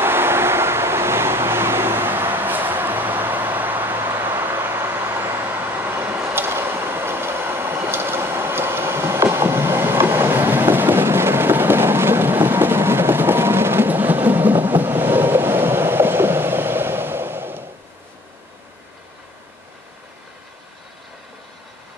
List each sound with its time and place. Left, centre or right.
0.0 s vehicle: right